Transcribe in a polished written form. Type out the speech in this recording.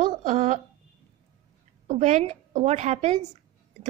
When what happens,